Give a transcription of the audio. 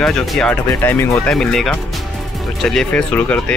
जो कि 8 बजे टाइमिंग होता है मिलने का। तो चलिए फिर शुरू करते हैं।